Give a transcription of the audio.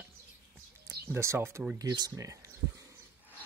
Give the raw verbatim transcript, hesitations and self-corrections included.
the software gives me.